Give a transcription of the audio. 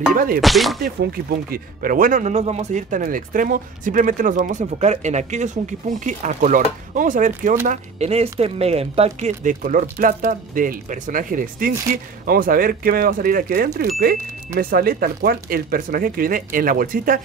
Arriba de 20 Funky Punky. Pero bueno, no nos vamos a ir tan en el extremo, simplemente nos vamos a enfocar en aquellos Funky Punky a color. Vamos a ver qué onda en este mega empaque de color plata del personaje de Stinsky. Vamos a ver qué me va a salir aquí adentro. Y ok, me sale tal cual el personaje que viene en la bolsita.